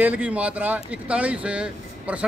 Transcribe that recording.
तेल की मात्रा 41%